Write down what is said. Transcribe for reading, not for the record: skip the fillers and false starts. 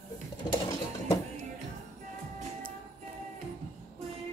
(no speech)